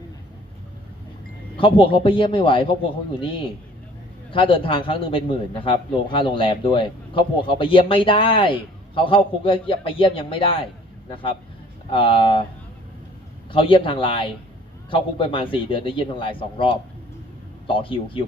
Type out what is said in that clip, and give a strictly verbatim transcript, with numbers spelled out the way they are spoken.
ครอบครัวเขาไปเยี่ยมไม่ไหว ครอบครัวเขาอยู่นี่ ค่าเดินทางครั้งหนึ่งเป็นหมื่นนะครับ รวมค่าโรงแรมด้วย ครอบครัวเขาไปเยี่ยมไม่ได้ เขาเข้าคุกแล้วไปเยี่ยมยังไม่ได้นะครับเอ่อเขาเยี่ยมทางไลน์เข้าคุกไปประมาณสี่เดือนได้เยี่ยมทางไลน์สองรอบ ต่อคิวคิว